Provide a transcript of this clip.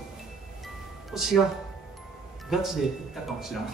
腰がガチでいったかもしらん。